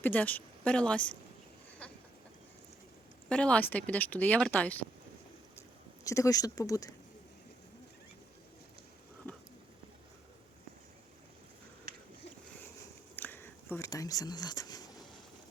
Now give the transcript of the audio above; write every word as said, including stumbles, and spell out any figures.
Підеш, перелазь. Перелазь та й підеш туди, я вертаюсь. Чи ти хочеш тут побути? Повертаємося назад.